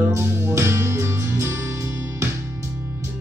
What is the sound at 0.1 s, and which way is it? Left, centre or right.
Music, right.